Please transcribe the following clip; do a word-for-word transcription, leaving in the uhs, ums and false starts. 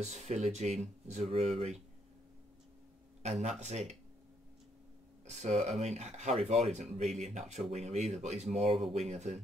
Philogene, Zaroury, and that's it. So, I mean, Harry Vardy isn't really a natural winger either, but he's more of a winger than